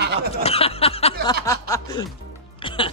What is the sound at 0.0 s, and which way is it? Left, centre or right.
Snicker, right.